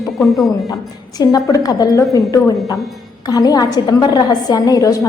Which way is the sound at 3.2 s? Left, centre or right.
Centre.